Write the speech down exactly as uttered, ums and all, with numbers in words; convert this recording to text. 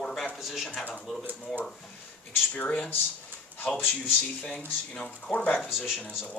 Quarterback position, having a little bit more experience helps you see things. You know, the quarterback position is a